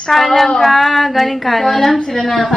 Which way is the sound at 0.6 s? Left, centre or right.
Centre.